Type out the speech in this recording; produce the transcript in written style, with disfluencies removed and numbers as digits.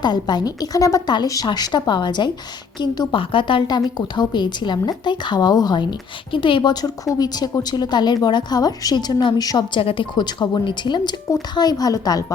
তাল পাইনি। এখানে আবার তালের শাঁসটা পাওয়া যায়, কিন্তু পাকা তালটা আমি কোথাও পেয়েছিলাম না, তাই খাওয়াও হয়নি। কিন্তু এবছর খুব ইচ্ছে করছিল তালের বড়া খাওয়ার, সেই জন্য আমি সব জায়গাতে খোঁজ খবর নিচ্ছিলাম যে কোথায় ভালো তাল।